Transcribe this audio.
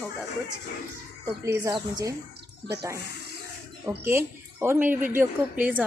होगा कुछ तो प्लीज़ आप मुझे बताएं। ओके, और मेरी वीडियो को प्लीज़।